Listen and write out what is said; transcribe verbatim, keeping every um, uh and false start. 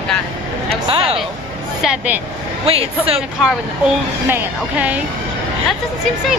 Guy. I was Oh. seven. Seven. They put Wait, so me in a car with an old man, okay? That doesn't seem safe.